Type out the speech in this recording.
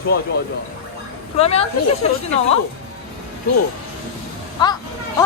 좋아, 좋아, 좋아. 그러면 티켓이 어디 나와? 줘. 아!